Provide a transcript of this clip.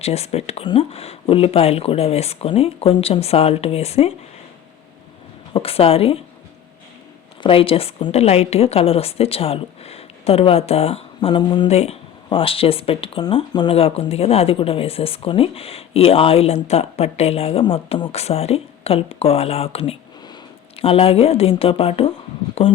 చేసి పెట్టుకున్న ఉల్లిపాయలు కూడా వేసుకొని కొంచెం సాల్ట్ వేసి ఒకసారి ఫ్రై చేసుకుంటే లైట్గా కలర్ వస్తే చాలు. తర్వాత మనం ముందే వాష్ చేసి పెట్టుకున్న మునగాకు ఉంది కదా, అది కూడా వేసేసుకొని ఈ ఆయిల్ అంతా పట్టేలాగా మొత్తం ఒకసారి కలుపుకోవాలి ఆకుని. అలాగే దీంతోపాటు కొంచెం.